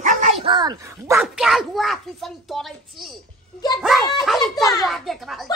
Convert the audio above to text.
भेलै हन बकाल हुआ की सब तोड़ै छी। खाली तरुआ देख रहल।